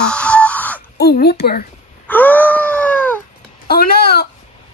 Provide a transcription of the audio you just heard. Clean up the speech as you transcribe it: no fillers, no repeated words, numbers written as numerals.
Oh, Wooper. Oh no.